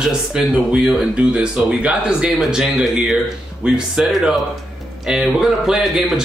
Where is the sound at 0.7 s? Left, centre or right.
Centre.